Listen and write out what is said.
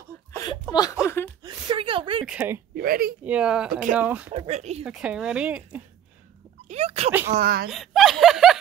Here we go. Ready? Okay. You ready? Yeah, okay. I know. I'm ready. Okay, ready? You come on.